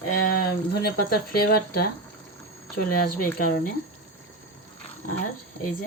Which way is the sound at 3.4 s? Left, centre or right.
Left.